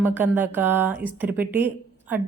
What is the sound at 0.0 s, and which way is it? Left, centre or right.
A woman's voice, centre.